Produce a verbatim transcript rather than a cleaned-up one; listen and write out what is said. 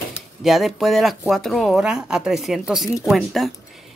Ya después de las cuatro horas a trescientos cincuenta.